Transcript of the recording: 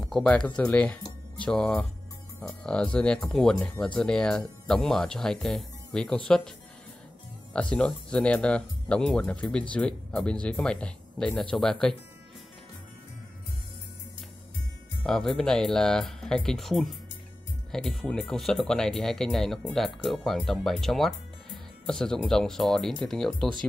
Có ba cái dơ le cho dơ le cấp nguồn này và dơ le đóng mở cho hai cái với công suất. À, xin lỗi, dơ le đóng nguồn ở phía bên dưới, ở bên dưới cái mạch này. Đây là cho ba kênh. Với bên này là hai kênh full. Hai kênh full này, công suất của con này thì hai kênh này nó cũng đạt cỡ khoảng tầm 700W. Nó sử dụng dòng sò đến từ thương hiệu Toshiba.